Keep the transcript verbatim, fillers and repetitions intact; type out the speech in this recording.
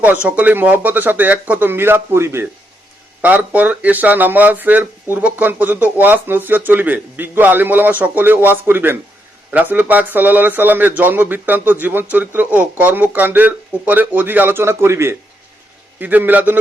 পর সকলেই মহব্বতের সাথে এক খতম মিলাদ পড়িবে। তারপর এশা নামাজের পূর্বক্ষণ পর্যন্ত ওয়াজ নসিহত চলিবে। বিজ্ঞ আলিম ওলামা সকলে ওয়াজ করিবেন। রাসুল পাক সাল্লাহ সাল্লামের জন্ম বৃত্তান্ত, জীবন চরিত্র ও কর্মকাণ্ডের উপরে অধিক আলোচনা করিবে। ঈদে মিলাদুন।